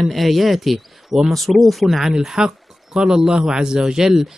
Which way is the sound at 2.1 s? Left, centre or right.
Centre.